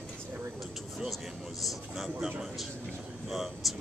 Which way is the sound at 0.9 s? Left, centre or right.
Centre.